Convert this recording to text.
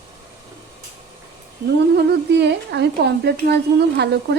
নুন হলুদ দিয়ে আমি পমফ্রেট মাছগুলো ভালো করে